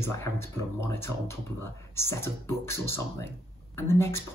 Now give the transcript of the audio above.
Like having to put a monitor on top of a set of books or something. And the next